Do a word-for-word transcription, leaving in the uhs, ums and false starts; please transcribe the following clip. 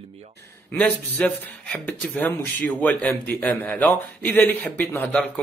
الناس بزاف حبت تفهم وش هو ال MDM هذا، لذلك حبيت نهضر لكم.